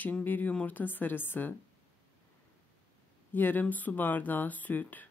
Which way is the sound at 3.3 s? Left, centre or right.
Left.